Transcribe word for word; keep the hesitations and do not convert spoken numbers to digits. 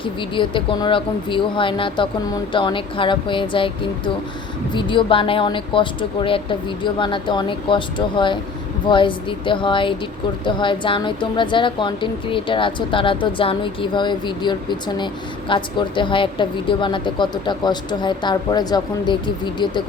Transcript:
ভিডিওতে কোনো রকম ভিউ হয় না, তখন মনটা অনেক খারাপ হয়ে যায়। কিন্তু ভিডিও বানায় অনেক কষ্ট করে, একটা ভিডিও বানাতে অনেক কষ্ট হয়, ভয়েস দিতে হয়, এডিট করতে হয়। জানোই তোমরা যারা কন্টেন্ট ক্রিয়েটার আছো তারা তো জানোই কীভাবে ভিডিওর পিছনে কাজ করতে হয়, একটা ভিডিও বানাতে কতটা কষ্ট হয়। তারপরে যখন দেখি ভিডিওতে।